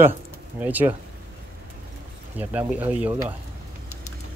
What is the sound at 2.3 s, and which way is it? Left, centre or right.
Speech, centre.